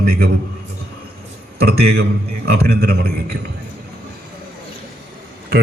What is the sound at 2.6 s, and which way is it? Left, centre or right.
Speech, right.